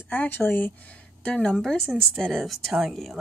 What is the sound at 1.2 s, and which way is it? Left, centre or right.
Speech, centre.